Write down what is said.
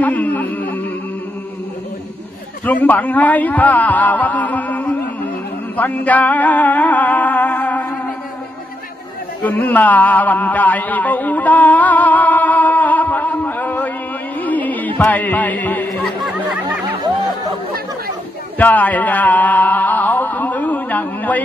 Rung bằng hai tha văn tăng gia. Cưng na văn chạy bấu đá phật ơi bay. Trái áo cưng ư nhằng quay.